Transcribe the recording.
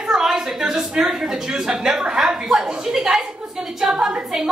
For Isaac, there's a spirit here that Jews have never had before. What, did you think Isaac was going to jump up and say,